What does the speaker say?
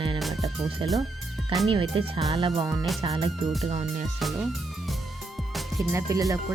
అనమాట పూసలు. కానీ ఇవైతే చాలా బాగున్నాయి, చాలా క్యూట్గా ఉన్నాయి అసలు. చిన్నపిల్లలకు కూడా.